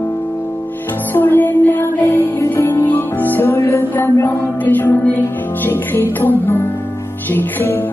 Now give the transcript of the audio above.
Sur les merveilles des nuits, sur le pain blanc des journées, j'écris ton nom, j'écris.